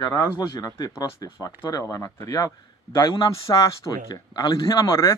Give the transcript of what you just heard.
Ga razloži na te proste faktore, ovaj materijal, daju nam sastojke, ali nemamo.